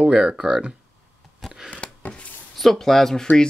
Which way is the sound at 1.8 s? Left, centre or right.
Left.